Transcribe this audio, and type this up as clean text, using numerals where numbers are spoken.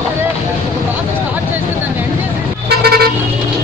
ఒక process start చేస్తే దాన్ని ఎండ్ చేసి.